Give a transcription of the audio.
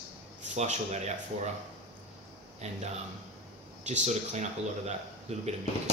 Flush all that out for her, and just sort of clean up a lot of that little bit of mucus.